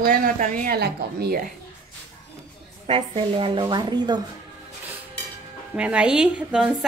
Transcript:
Bueno, también a la comida. Pásele a lo barrido. Bueno, ahí don